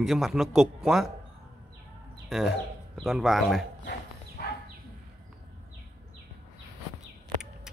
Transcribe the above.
Cái mặt nó cục quá. Con vàng này.